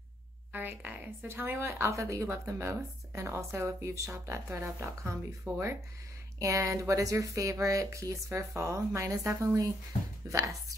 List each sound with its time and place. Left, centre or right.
0.5 s a woman's voice: right